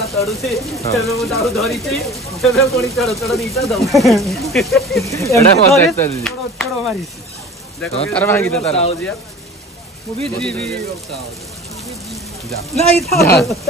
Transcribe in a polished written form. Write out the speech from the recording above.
ଚଢୁଛି ଏବେ, ମୁଁ ତାକୁ ଧରିଛି ଏବେ, ପୁଣି ଚଢ ଚଢ ଦିଟା ଦଉ। ଏଟା ମଜା ଚାଲିଛି। ଚଢ ମାରିଛି। ଦେଖ, ତାର ଭାଙ୍ଗିଦେ ତାର। ମୁଁ ବି ଯିବି। ଯା। ନାଇଁ, ଥାଉ।